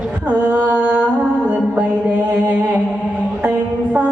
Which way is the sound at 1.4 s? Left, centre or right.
Centre.